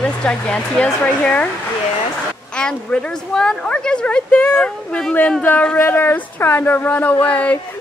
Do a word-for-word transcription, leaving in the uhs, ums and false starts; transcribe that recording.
This giganteus right here. Yes. And Ritter's one. Orca's right there oh with Linda Ritters trying to run away.